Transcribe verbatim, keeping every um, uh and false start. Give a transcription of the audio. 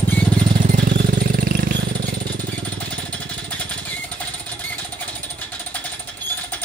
(no speech)